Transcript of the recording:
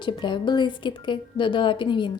Чіпляю блискітки, додала пінгвінка.